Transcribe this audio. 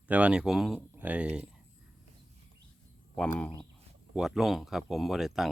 แต่ว่านี่ผม คว่ำขวดลงครับผม บ่ได้ตั้ง